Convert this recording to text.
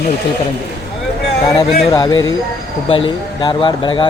Chilkaranji, Ranebennur, Haveri, Hubballi, Dharwad, Belagavi.